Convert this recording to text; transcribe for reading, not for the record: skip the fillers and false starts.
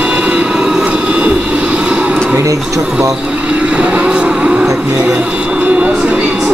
We need your chocobo. Okay, come here again.